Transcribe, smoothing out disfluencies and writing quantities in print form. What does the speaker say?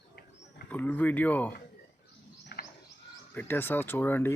Full video పెట్టేస్తా చూడండి.